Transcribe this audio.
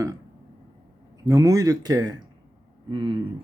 너무 이렇게.